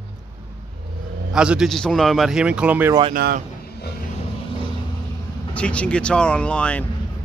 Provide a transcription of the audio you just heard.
As a digital nomad here in Colombia right now, teaching guitar online.